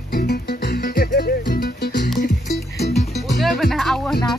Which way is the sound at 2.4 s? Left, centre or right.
Centre.